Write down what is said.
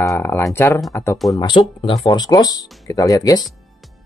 lancar ataupun masuk, nggak force close. Kita lihat guys.